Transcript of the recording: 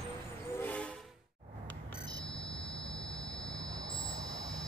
(no speech)